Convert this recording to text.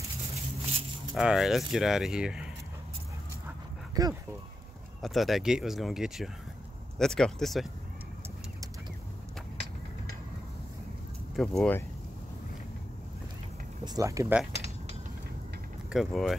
All right, let's get out of here. Good boy. I thought that gate was going to get you. Let's go this way. Good boy. Let's lock it back. Good boy.